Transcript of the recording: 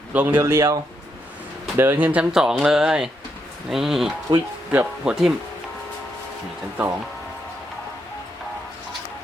ลงเรียวๆ เดินขึ้นชั้นสองเลย นี่ อุ้ย เกือบหัวทิ่ม นี่ชั้นสอง